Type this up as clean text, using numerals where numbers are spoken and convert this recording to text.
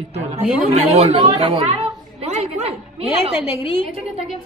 Un revólver, un revólver. ¿Cuál? Este, el de gris. Este que está aquí.